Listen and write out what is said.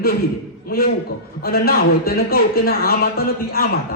બેહી રહે. હું એવું કહું, અને ના હોય તો એને કહું કે ના, આ માતા નથી, આ માતા.